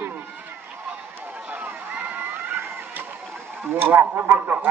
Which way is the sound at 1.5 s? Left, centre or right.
Right.